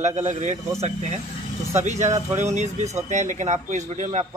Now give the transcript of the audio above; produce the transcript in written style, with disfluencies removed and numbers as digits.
अलग अलग रेट हो सकते हैं, तो सभी जगह थोड़े 19-20 होते हैं, लेकिन आपको इस वीडियो में आपको।